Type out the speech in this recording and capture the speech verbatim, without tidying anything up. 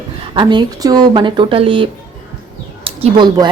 আমি একটু মানে টোটালি কি বলবো।